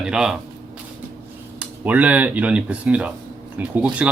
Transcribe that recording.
아니라 원래 이런 잎을 씁니다. 좀 고급.